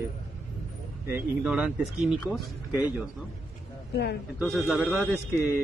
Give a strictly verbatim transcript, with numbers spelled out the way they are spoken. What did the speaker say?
Eh, ignorantes químicos que ellos, ¿no? Claro. Entonces, la verdad es que